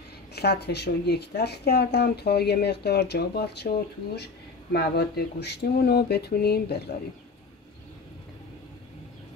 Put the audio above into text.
سطحش رو یک دست کردم تا یه مقدار جا باز شه و توش مواد گوشتیمون رو بتونیم بذاریم.